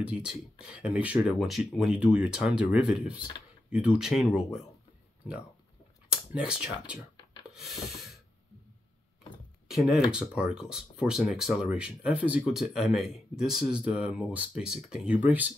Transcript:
Dt. And make sure that when you do your time derivatives, you do chain rule well. Now, next chapter. Kinetics of particles, force and acceleration. F is equal to ma. This is the most basic thing. You